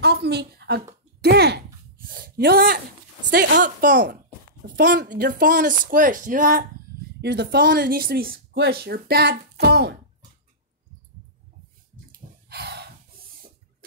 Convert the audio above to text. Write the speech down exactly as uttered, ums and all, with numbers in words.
Off me again. You know that? Stay up, phone. The phone, your phone is squished. You know that? Your the phone it needs to be squished. Your bad phone.